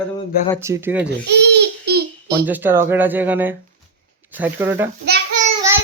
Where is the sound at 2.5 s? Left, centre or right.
Centre.